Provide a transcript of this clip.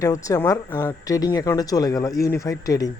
এটা হচ্ছে আমার ট্রেডিং অ্যাকাউন্টে চলে গেল, ইউনিফাইড ট্রেডিং।